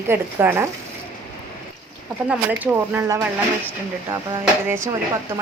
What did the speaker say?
എടുക്കുകയാണ്. അപ്പം നമ്മൾ ചോറിനുള്ള വെള്ളം വെച്ചിട്ടുണ്ട് കേട്ടോ. അപ്പോൾ ഏകദേശം ഒരു 10.